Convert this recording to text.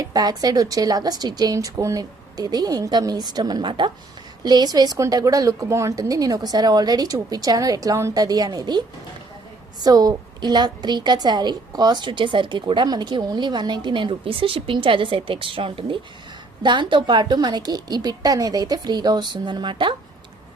Back side వచ్చేలాగా stitch చేయించుకునేది ఇంకా మీ ఇష్టం అనమాట. లేస్ వేసుకుంటే కూడా లుక్ బాగుంటుంది. నేను ఒకసారి ఆల్రెడీ చూపించాను ఎట్లా ఉంటుంది అనేది. సో ఇలా 3 కట్ శారీ కాస్ట్ వచ్చేసరికి కూడా మనకి only 199 rupees. Shipping charges అయితే ఎక్స్ట్రా ఉంటుంది. దాంతోపాటు మనకి ఈ బిట్ అనేది అయితే ఫ్రీగా వస్తుందన్నమాట.